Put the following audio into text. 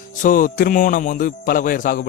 So திரும்பவும் நம்ம வந்து பல பயிர் சாகுபடி.